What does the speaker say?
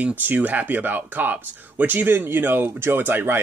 Too happy about cops, which even, you know, Joe, it's like, right.